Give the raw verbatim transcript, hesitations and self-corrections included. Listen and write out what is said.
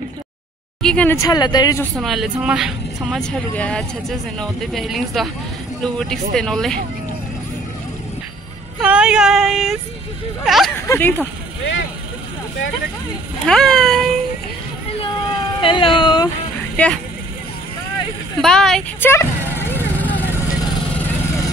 की कने छाला तरी जो सुनाले छमा छमा छारु गया छा छा से नो ते बेलिंग्स दा लो टिक्स ते नोले। Hi guys. देखो। Hi. Hello. Hello. Yeah. Bye.